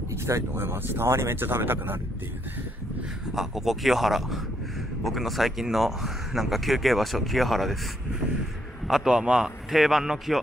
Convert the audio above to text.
行きたいと思います。たまにめっちゃ食べたくなるっていうね。あ、ここ清原。僕の最近のなんか休憩場所、清原です。あとはまあ、定番の。